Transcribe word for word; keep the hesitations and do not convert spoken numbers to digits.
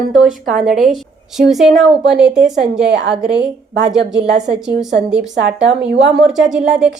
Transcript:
संतोष कानडे, शिवसेना उपनेते संजय आगरे, भाजप जिल्हा सचिव संदीप साटम, युवा मोर्चा जिल्हाध्यक्ष.